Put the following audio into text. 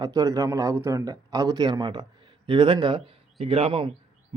అత్తోరు గ్రామంలో ఆగుతాయి అన్నమాట. ఈ విధంగా ఈ గ్రామం.